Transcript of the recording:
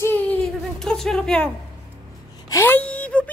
Zie, ik ben trots weer op jou. Hey, Boepie.